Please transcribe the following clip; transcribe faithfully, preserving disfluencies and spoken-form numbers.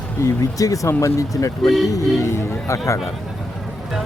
ఈ విద్యకి సంబంధించినటువంటి అఖాడాలు.